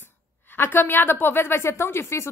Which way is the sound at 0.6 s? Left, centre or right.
Left.